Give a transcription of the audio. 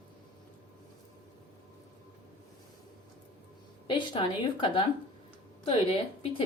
5 tane yufkadan böyle bir